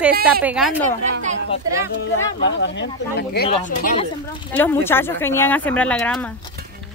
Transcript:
Se está pegando. Los muchachos que venían a sembrar la grama.